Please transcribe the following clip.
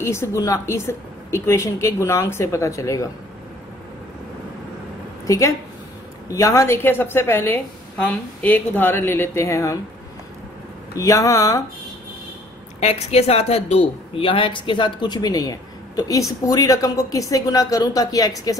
इस इक्वेशन के गुणांक से पता चलेगा। ठीक है, यहां देखिए सबसे पहले हम एक उदाहरण ले लेते हैं। हम यहां x के साथ है 2, यहां x के साथ कुछ भी नहीं है, तो इस पूरी रकम को किससे गुना करूं ताकि x के